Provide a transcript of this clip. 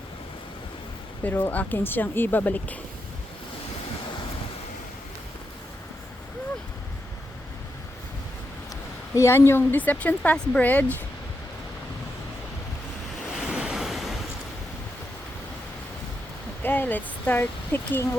Pero akin siyang ibabalik. Ayan yung Deception Pass Bridge. Okay, let's start picking.